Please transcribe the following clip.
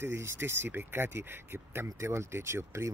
Degli stessi peccati che tante volte ci opprimono.